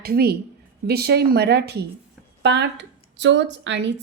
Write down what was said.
आठवी, विषय मराठी, पाठ चोच आणि.